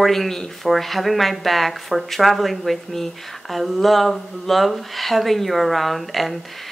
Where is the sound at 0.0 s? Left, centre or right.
Centre.